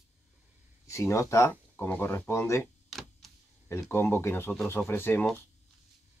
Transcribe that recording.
Si no está como corresponde el combo que nosotros ofrecemos.